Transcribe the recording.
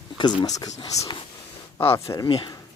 Kızmaz kızmaz. Aferin ye.